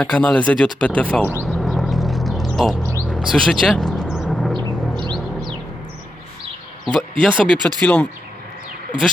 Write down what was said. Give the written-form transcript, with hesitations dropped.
Na kanale ZJPTV. O, słyszycie? Ja sobie przed chwilą.